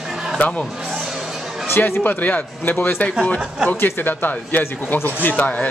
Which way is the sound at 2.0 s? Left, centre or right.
Left.